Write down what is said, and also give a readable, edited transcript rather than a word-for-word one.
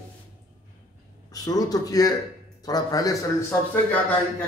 शुरू तो किए थोड़ा पहले से, सबसे ज़्यादा इनका।